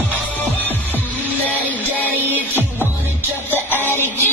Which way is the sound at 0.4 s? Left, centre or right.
Left.